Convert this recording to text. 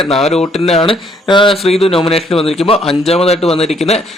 4 വോട്ടിനാണ് Sreethu nomination വന്നിരിക്കുമ്പോൾ അഞ്ചാമതായിട്ട് വന്നിരിക്കുന്ന.